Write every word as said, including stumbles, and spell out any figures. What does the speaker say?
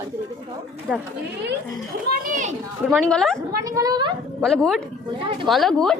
Good morning বলো। Good morning বলো বাবা। বলো গুড, বলো গুড।